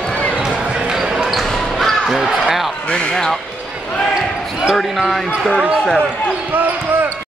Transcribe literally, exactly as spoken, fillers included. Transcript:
It's out, in and out. It's thirty-nine thirty-seven.